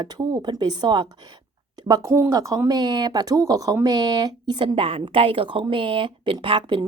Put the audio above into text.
ทูเพิ่นไปซอก บักฮุ่งก็ของแม่ปลาทูก็ของแม่อีสันดานไก่ก็ของแม่เป็นผักเป็น